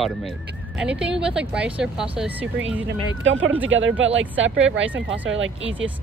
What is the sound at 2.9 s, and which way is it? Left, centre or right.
Speech, right.